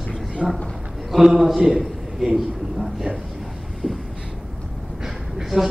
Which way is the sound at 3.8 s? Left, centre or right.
Left.